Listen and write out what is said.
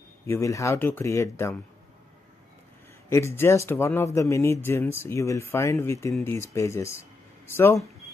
You will have to create them. It's just one of the many gems you will find within these pages. So,